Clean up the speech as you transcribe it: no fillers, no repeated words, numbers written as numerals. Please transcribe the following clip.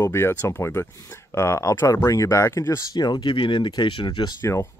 Be at some point, but I'll try to bring you back and just, you know, give you an indication of just, you know,